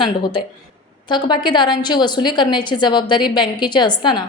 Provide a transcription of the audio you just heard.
होत आहे. थकबाकीदारांची वसुली करण्याची जबाबदारी बँकेची असताना.